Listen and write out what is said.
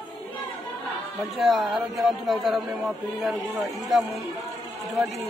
మంచిగా ఆరోగ్యవంతులు అవుతారు. మేము ఆ పీడీ గారు కూడా ఇంకా ఇటువంటి.